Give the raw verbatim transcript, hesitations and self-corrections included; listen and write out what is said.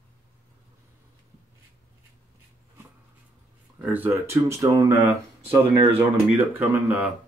There's a Tombstone, uh, Southern Arizona meetup coming. Uh,